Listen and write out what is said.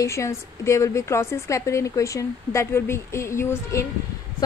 There will be Clausius-Clapeyron equation that will be used in.